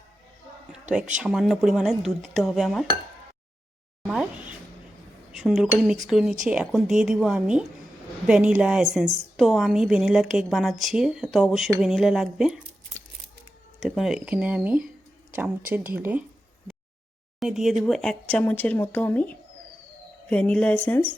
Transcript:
তো এক সামান্য পরিমাণে দুধ দিতে হবে আমার। সুন্দর করে মিক্স করে নিচ্ছি। এখন দিয়ে দিব আমি ভ্যানিলা এসেন্স। তো আমি ভ্যানিলা কেক বানাচ্ছি, তো অবশ্যই ভ্যানিলা লাগবে। তো এখানে আমি চামচে ঢেলে দিয়ে দিব 1 চামচের মতো আমি ভ্যানিলা এসেন্স।